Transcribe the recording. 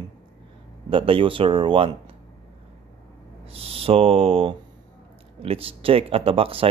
that the user want. So let's check at the back side.